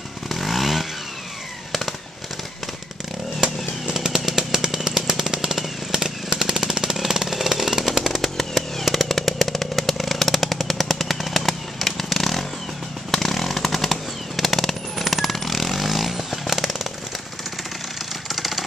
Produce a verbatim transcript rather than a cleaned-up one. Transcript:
(no speech)